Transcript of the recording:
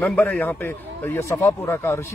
Member है यहाँ पे ये सफापुरा का।